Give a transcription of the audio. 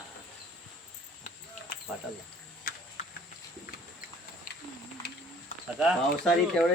पाटाला. पावसाळी तेवढे.